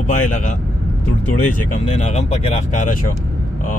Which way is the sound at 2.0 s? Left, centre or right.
Left.